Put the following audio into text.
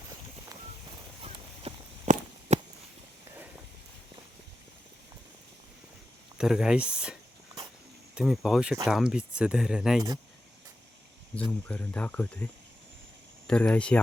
तर गाईस, तुम्ही पाहू शकता, आंबीचं धरण आहे. झूम करून दाखवतोय. तर गाईस, हे.